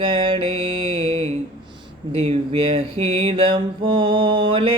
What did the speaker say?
ദിവ്യഹിതം പോലെ.